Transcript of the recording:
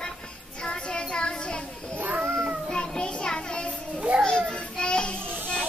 从前从前，北边小天使一直飞，一直飞。